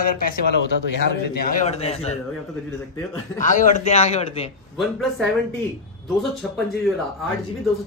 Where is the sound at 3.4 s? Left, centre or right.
Left.